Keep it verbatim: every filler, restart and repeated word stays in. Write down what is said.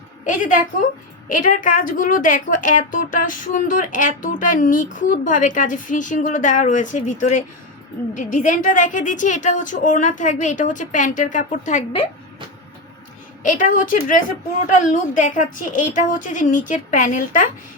এই যে দেখো, এটার কাজগুলো দেখো, এতটা সুন্দর, এতটা নিখুঁতভাবে কাজের ফিনিশিংগুলো দেওয়া রয়েছে। ভিতরে ডিজাইনটা দেখে দিচ্ছি। এটা হচ্ছে ওড়না থাকবে, এটা হচ্ছে প্যান্টের কাপড় থাকবে। এটা হচ্ছে ড্রেসের পুরোটা লুক দেখাচ্ছি। এইটা হচ্ছে যে নিচের প্যানেলটা।